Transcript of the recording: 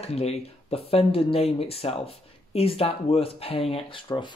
Secondly, the Fender name itself, is that worth paying extra for?